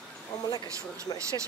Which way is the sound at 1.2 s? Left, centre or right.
Right.